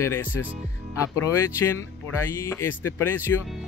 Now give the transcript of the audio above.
Intereses. Aprovechen por ahí este precio.